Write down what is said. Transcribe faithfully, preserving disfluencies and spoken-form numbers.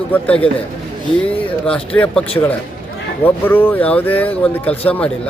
ಗೊತ್ತಾಗಿದೆ, ಈ ರಾಷ್ಟ್ರೀಯ ಪಕ್ಷಗಳ ಒಬ್ಬರು ಯಾವುದೇ ಒಂದು ಕೆಲಸ ಮಾಡಿಲ್ಲ.